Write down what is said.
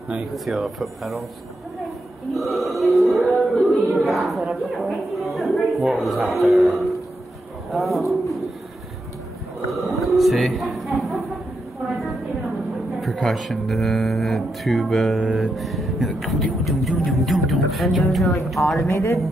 Now you can see all the foot pedals. What was out there? Oh. See? Percussion, the tuba. And those are like automated?